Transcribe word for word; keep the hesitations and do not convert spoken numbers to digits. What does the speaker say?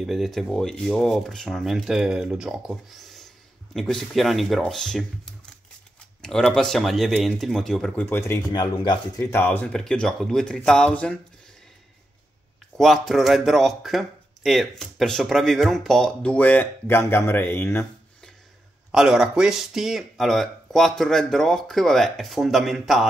Vedete voi, io personalmente lo gioco. E questi qui erano i grossi. Ora passiamo agli eventi, il motivo per cui poi Trinky mi ha allungati tremila, perché io gioco due tremila, quattro Red Rock e per sopravvivere un po' due Gangam Rain. Allora, questi, allora, quattro Red Rock, vabbè, è fondamentale.